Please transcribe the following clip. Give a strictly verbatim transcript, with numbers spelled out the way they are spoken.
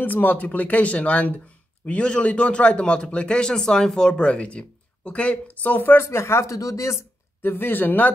Multiplication, and we usually don't write the multiplication sign for brevity. Okay, so first we have to do this division, not.